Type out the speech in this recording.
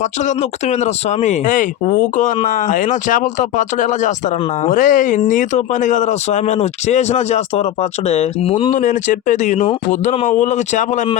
పచ్చడిగా నొక్కుతువేంద్ర స్వామి? ఏయ్ ఊకో అన్నా, అయినా చేపలతో పచ్చడి ఎలా చేస్తారన్నా? ఒరే నీతో పని కదరా స్వామి, నువ్వు చేసినా చేస్తావురా పచ్చడి. ముందు నేను చెప్పేది విను. పొద్దున మా ఊళ్ళోకి చేపలు అమ్మే.